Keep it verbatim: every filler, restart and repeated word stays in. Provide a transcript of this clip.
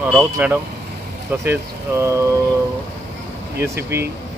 Raut madam तसेच ए C P.